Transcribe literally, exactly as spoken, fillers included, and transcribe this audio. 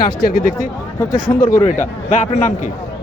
আসছি আর কি দেখছি সবচেয়ে সুন্দর গরু এটা। ভাই, আপনার নাম কি?